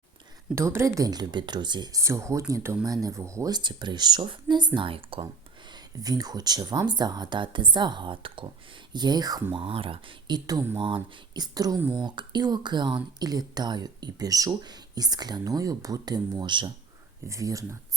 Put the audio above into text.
Добрий день, любі друзі! Сьогодні до мене в гості прийшов Незнайко. Він хоче вам загадати загадку. Я і хмара, і туман, і струмок, і океан, і літаю, і біжу, і скляною бути може. Вірно,